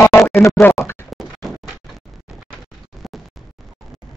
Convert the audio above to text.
in the book.